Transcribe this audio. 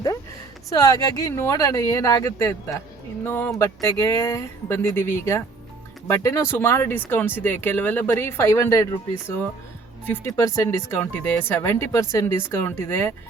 So ಹಾಗಾಗಿ ನೋಡೋಣ ಏನಾಗುತ್ತೆ ಅಂತ. ಇನ್ನು ಬಟ್ಟೆಗೆ ಬಂದಿದ್ದೀವಿ ಈಗ. ಬಟ್ಟೆನೂ ಸುಮಾರು ಡಿಸ್ಕೌಂಟ್ಸ್ ಇದೆ. ಕೆಲವೆಲ್ಲ ಬರೀ 500 ರುಪೀಸು, 50% ಡಿಸ್ಕೌಂಟ್ ಇದೆ, 70% ಡಿಸ್ಕೌಂಟ್ ಇದೆ.